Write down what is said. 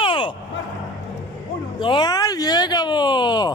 ¡Ay, bien, Gabo!